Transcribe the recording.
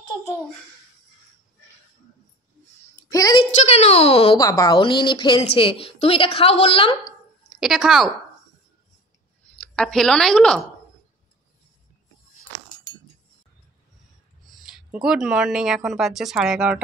ফেলে দিচ্ছ কেন? ও বাবা, ও নিয়ে নিয়ে ফেলছে। তুমি এটা খাও বললাম, এটা খাও, আর ফেলো না এগুলো। গুড মর্নিং, এখন বাজছে 11:30।